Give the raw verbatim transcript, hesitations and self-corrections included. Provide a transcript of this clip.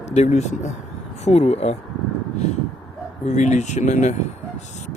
Дивлюсь на фуру, а увеличене.